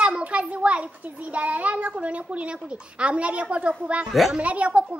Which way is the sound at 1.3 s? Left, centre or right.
Right.